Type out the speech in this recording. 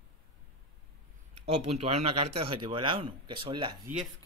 O puntuar una carta de objetivo de la ONU, que son las 10.